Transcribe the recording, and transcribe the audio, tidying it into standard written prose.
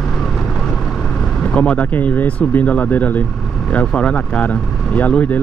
Incomodar quem vem subindo a ladeira ali. É o farol na cara. E a luz dele.